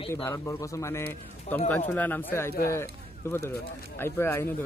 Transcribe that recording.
Gutei Bharatborkho so mane tomkansulanam sé aipé, aipé ainé.